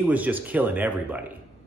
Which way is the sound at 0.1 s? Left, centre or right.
Centre.